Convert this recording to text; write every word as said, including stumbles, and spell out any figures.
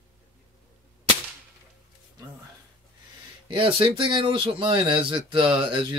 Yeah, same thing I noticed with mine as it uh, as you.